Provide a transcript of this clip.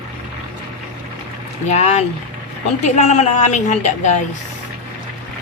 Yan. Kunti lang naman ang aming handa, guys.